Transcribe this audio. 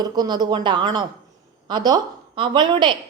തീർക്കുന്നത് കൊണ്ടാണോ, അതോ അവളുടെ